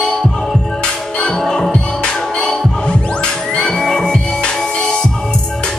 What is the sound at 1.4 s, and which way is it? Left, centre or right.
Music, centre.